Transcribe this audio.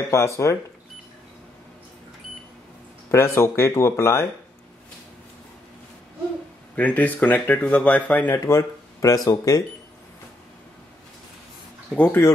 Password. Press OK to apply. Printer is connected to the Wi-Fi network. Press OK. Go to your